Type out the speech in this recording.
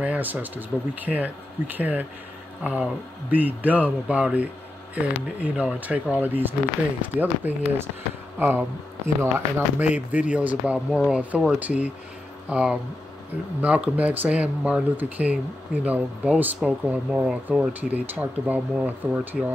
Ancestors, but we can't be dumb about it and, you know, and take all of these new things. The other thing is, you know, and I made videos about moral authority. Malcolm X and Martin Luther King, you know, both spoke on moral authority. They talked about moral authority.